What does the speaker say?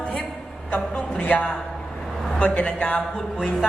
ทิพย์กับรุ่งสุริยา ก็เจรจาพูดคุย